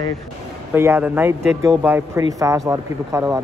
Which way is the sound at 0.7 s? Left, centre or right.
Centre.